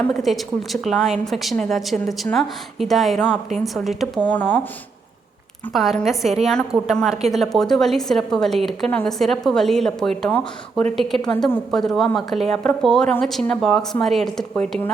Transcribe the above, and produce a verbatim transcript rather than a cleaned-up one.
உடம்புக்கு தேய்ச்சி குளிச்சுக்கலாம், இன்ஃபெக்ஷன் ஏதாச்சும் இருந்துச்சுன்னா இதாயிரும் அப்படின்னு சொல்லிட்டு போனோம். பாருங்கள், சரியான கூட்டமாக இருக்குது. இதில் பொது வழி, சிறப்பு வழி இருக்குது. நாங்கள் சிறப்பு வழியில் போயிட்டோம். ஒரு டிக்கெட் வந்து முப்பது ரூபா மக்களே. அப்புறம் போகிறவங்க சின்ன பாக்ஸ் மாதிரி எடுத்துகிட்டு போயிட்டிங்கன்னா.